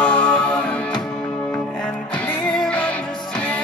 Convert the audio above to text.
And clear understanding.